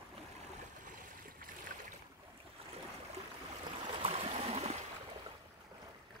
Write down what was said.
(no speech)